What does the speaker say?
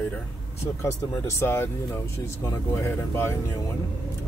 So customer decided, you know, she's gonna go ahead and buy a new one.